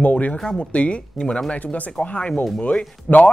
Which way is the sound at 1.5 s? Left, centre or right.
Left.